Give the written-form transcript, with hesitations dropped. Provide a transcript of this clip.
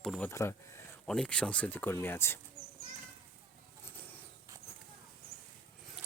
পূর্বধলার অনেক সংস্কৃতি কর্মী আছে।